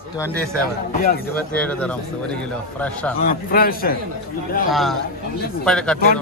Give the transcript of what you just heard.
27, 27 dirhams 1 kilo. ഫ്രഷാണ്. Fresh. ആ, ഇപ്പോഴേ cut.